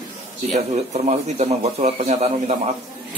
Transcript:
Tidak termasuk tidak membuat surat pernyataan meminta maaf.